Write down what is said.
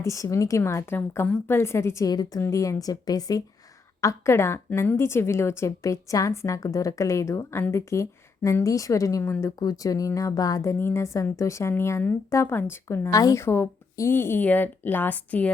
అది శివునికి మాత్రం కంపల్సరీ చేరుతుంది అని చెప్పేసి అక్కడ నంది చెవిలో చెప్పే ఛాన్స్ నాకు దొరకలేదు. అందుకే నందీశ్వరుని ముందు కూర్చొని నా బాధని, నా సంతోషాన్ని అంతా పంచుకున్నాను. I hope ఈ year last year.